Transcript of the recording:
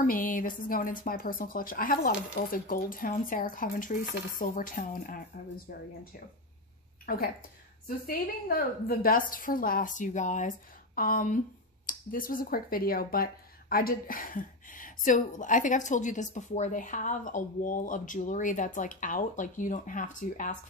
Me, this is going into my personal collection. I have a lot of also gold tone Sarah Coventry, so the silver tone I was very into. Okay, so saving the best for last, you guys. This was a quick video, but I did, so I think I've told you this before. They have a wall of jewelry that's like out, like you don't have to ask